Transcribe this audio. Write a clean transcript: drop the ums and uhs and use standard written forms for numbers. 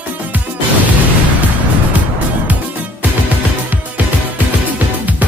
(no speech)